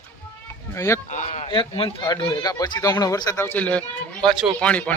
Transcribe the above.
એક એક મંથ આડો છે, પછી તો હમણાં વરસાદ આવશે એટલે પાછો પાણી પાણી.